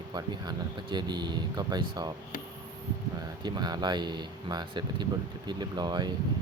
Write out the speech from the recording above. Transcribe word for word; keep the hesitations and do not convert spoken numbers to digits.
กวาดวิหารและพระเจดีย์ก็ไปสอบ ที่มหาลัยมาเสร็จเป็นที่เรียบร้อย